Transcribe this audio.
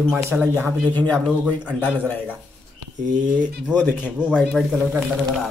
माशाल्लाह यहाँ पे देखेंगे आप लोगों को एक अंडा नजर आएगा, ये वो देखें वो white white colour का अंडा नजर आ